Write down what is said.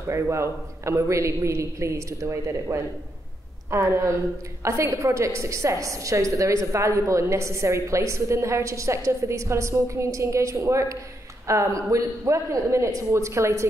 Very well, and we're really, really pleased with the way that it went. And I think the project's success shows that there is a valuable and necessary place within the heritage sector for these kind of small community engagement work. We're working at the minute towards collating